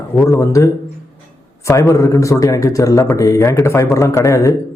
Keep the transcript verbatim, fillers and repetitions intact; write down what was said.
ஊரில் வந்து ஃபைபர் இருக்குன்னு சொல்லிட்டு எனக்கு தெரில. பட் என்கிட்ட ஃபைபர்லாம் கிடையாது.